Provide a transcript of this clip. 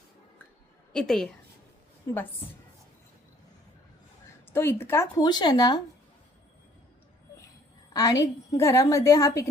इथे ये बस. तो इतका खुश आहे ना. आणि घरामध्ये हा पिकनिक.